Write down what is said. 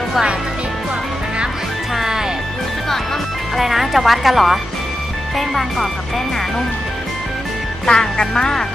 กว่า มันเล็กกว่านะครับ ใช่ ดูซะก่อนว่า อะไรนะ จะวัดกันเหรอ แป้งบางกรอบกับแป้งหนานุ่ม ต่างกันมาก